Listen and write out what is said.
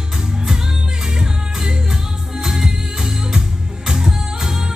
Tell me, are they lost on you?